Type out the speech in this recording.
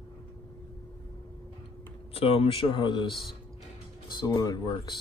So I'm gonna show how this solenoid works.